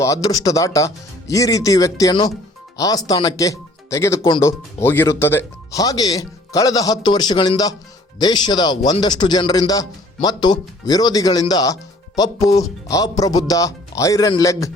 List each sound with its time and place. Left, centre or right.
0.0 s speech: centre